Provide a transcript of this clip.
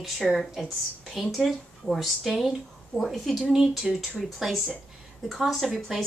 Make sure it's painted or stained, or if you do need to replace it. The cost of replacing